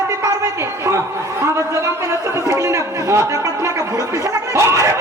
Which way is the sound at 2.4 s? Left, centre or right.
Right.